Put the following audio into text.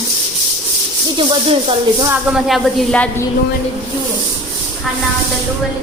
બીજું બધું કરી લીધું. આગળમાંથી આ બધી લાદી લુવે લીધું, ખાના અંદર લુવે.